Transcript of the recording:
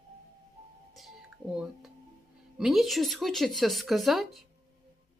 От. Мені щось хочеться сказати.